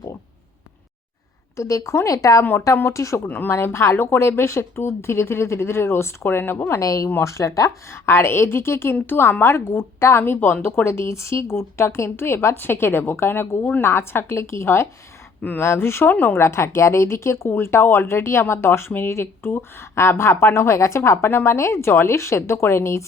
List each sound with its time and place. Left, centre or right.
1.5 s speech: left
2.4 s speech: left
2.9 s speech: left
3.2 s speech: left
6.7 s speech: left
7.2 s speech: left
7.9 s speech: left
16.1 s speech: left
16.4 s speech: left